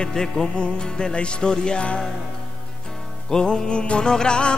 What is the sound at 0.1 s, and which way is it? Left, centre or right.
Music, centre.